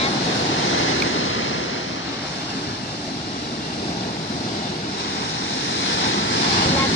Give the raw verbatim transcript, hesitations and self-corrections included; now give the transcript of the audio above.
La.